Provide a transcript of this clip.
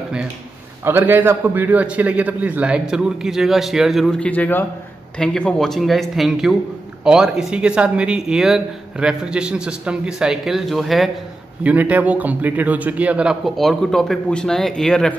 रखने हैं। अगर गाइज आपको वीडियो अच्छी लगी है तो प्लीज़ लाइक ज़रूर कीजिएगा, शेयर ज़रूर कीजिएगा। Thank you for watching guys, thank you. और इसी के साथ मेरी air refrigeration system की साइकिल जो है यूनिट है वो कंप्लीटेड हो चुकी है। अगर आपको और कोई टॉपिक पूछना है एयर।